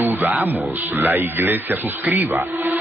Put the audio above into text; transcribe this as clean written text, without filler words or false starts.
Dudamos la iglesia suscriba.